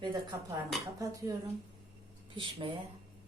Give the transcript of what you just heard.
Ve de kapağını kapatıyorum. Pişmeye.